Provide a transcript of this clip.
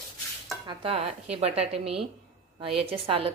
आता हे बटाटे मी याचे सालं.